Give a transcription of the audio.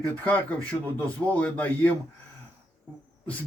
Під Харківщину дозволено їм.